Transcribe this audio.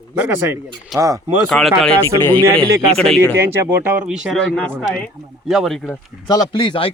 बरं का साहेब? हा. काळं महसूल खाता असेल, भूमी तिकडे, इकडे, इकडे, अभिलेख असेल, हे इकडे. त्यांच्या बोटावर इशाऱ्यावर नाचत आहे. या बरं इकडं, चला प्लीज ऐक.